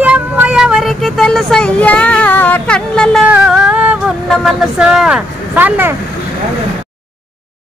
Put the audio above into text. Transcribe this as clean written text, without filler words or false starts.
అమ్మ ఎవరికి తెలుసయ్యా కండ్లలో ఉన్న మనసు. చాలే.